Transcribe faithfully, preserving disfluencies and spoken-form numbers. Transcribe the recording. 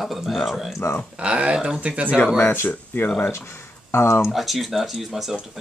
Top of the match, right? No, no. I don't think that's how You gotta it works. match it. You gotta match. Um, I choose not to use my self-defense.